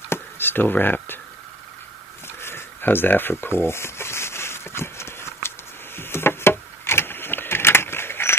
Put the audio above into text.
Still wrapped. How's that for cool?